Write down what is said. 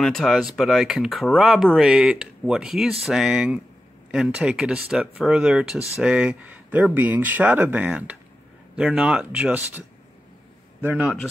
Monetized, but I can corroborate what he's saying and take it a step further to say they're being shadowbanned. They're not just